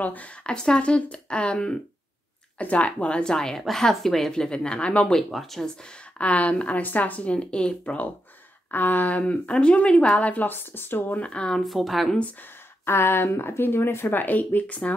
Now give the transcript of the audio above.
I've started a diet, a healthy way of living then. I'm on Weightwatchers, and I started in April. And I'm doing really well. I've lost a stone and 4 pounds. I've been doing it for about 8 weeks now.